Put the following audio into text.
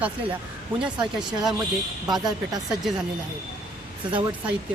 असलेल्या पुण्यासारख्या शहरामध्ये बाजारपेठा सज्ज झालेल्या आहेत. सजावट साहित्य.